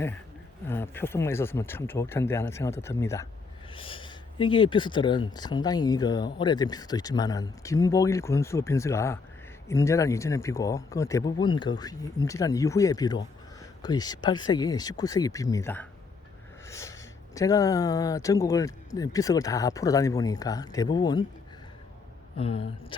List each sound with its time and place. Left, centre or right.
0.7 s speech: centre
22.4 s speech: left